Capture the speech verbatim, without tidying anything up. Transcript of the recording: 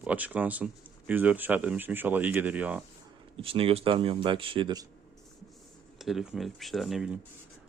Bu açıklansın. yüz dört işaretlemiştim. İnşallah iyi gelir ya. İçini göstermiyorum. Belki şeydir. Telif melif bir şeyler, ne bileyim.